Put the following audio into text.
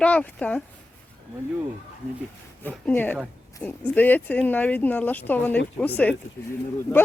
Та? Малю, не бій. Ні, здається, він навіть налаштований вкусити. Щоб він не.